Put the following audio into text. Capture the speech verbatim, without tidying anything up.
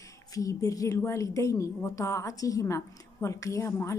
في بر الوالدين وطاعتهما والقيام على.